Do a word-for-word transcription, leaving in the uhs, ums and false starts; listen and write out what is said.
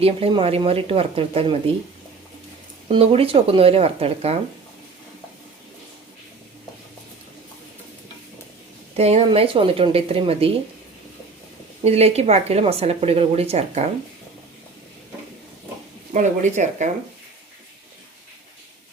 Medium flame മാറി മാറിയിട്ട് വറുത്തെടുത്താൽ മതി. ഒന്നുകൂടി ചോക്കുന്നവരെ വറുത്തെടുക്കാം. തേങ്ങ നന്നായി ചോന്നിട്ടുണ്ട്, ഇത്രയും മതി. ഇതിലേക്ക് ബാക്കിയുള്ള മസാലപ്പൊടികൾ കൂടി ചേർക്കാം. മുളക് പൊടി ചേർക്കാം.